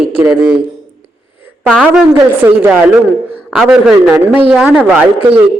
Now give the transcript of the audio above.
இருக்கிறது. பாவங்கள் செய்தாலும் அவர்கள் நன்மையான வாழ்க்கையை.